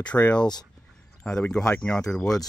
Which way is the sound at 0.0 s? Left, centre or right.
Centre.